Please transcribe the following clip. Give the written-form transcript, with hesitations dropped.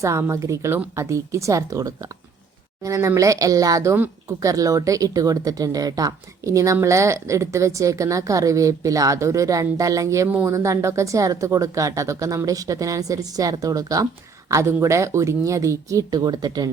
സാമഗ്രികളും അതിലേക്ക് ചേർത്ത് കൊടുക്കുക. അങ്ങനെ നമ്മൾ എല്ലാതും കുക്കറിലോട്ട് ഇട്ട് കൊടുത്തിട്ടുണ്ട് കേട്ടോ. ഇനി നമ്മൾ എടുത്ത് വെച്ചേക്കുന്ന കറിവേപ്പില അതൊരു 2 അല്ലെങ്കിൽ 3 തണ്ടൊക്കെ ചേർത്ത് കൊടുക്കുക കേട്ടോ. അതൊക്കെ നമ്മുടെ ഇഷ്ടത്തിനനുസരിച്ച് ചേർത്ത് കൊടുക്കുക. അതും കൂടെ ഉരുങ്ങി അതിലേക്ക് ഇട്ട് കൊടുത്തിട്ടുണ്ട്.